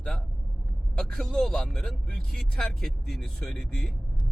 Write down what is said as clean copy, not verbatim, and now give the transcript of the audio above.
Da akıllı olanların ülkeyi terk ettiğini söylediği.